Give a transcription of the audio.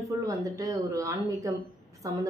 Full வந்துட்டு ஒரு ஆன்மீகம் சம்மந்த.